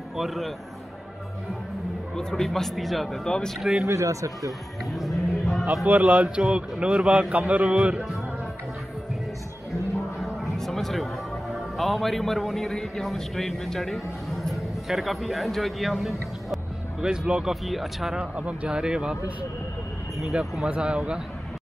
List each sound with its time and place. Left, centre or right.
0.2 s a man's voice: centre
2.1 s a man's voice: centre
3.3 s speech: centre
3.8 s speech: right
4.5 s music: centre
5.9 s a man's voice: right
6.3 s a man's voice: centre
10.2 s a sound: centre
11.5 s a man's voice: centre
17.0 s a man's voice: centre
18.2 s speech: right
20.2 s speech: centre